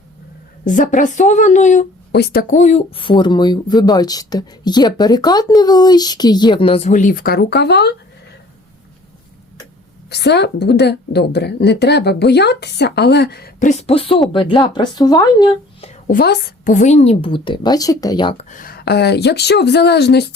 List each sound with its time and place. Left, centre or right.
0.6 s a woman's voice: left
10.1 s a woman's voice: left; by 15.9 s centre
16.1 s a woman's voice: left